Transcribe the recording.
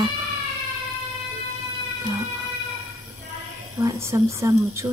Đó. Các bạn xăm xăm một chút.